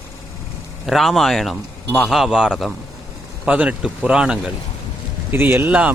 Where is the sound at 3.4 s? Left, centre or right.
Centre.